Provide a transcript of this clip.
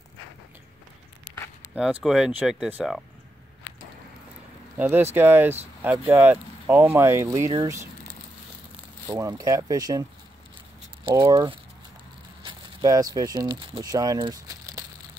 Now let's go ahead and check this out. Now this, guys, I've got all my leaders for when I'm catfishing or bass fishing with shiners.